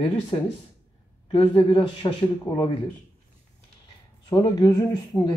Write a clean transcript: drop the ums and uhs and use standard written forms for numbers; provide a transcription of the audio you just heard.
Verirseniz gözde biraz şaşılık olabilir. Sonra gözün üstünde.